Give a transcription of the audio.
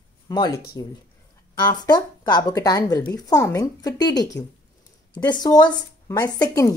Molecule. After carbocation will be forming with DDQ. This was my second